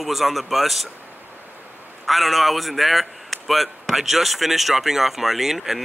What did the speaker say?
Was on the bus. I don't know, I wasn't there, but I just finished dropping off Marlene, and